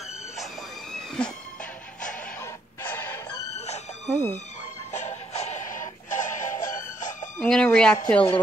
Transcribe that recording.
Ooh. I'm gonna react to a little.